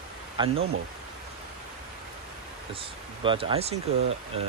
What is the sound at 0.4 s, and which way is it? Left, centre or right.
Speech, centre.